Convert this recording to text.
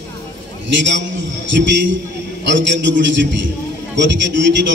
Nigam GP আৰু Kenduguri GP. গতিকে দুয়োটি দল।